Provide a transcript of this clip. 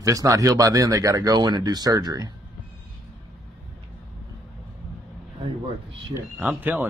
If it's not healed by then, they got to go in and do surgery. I ain't worth a shit. I'm telling.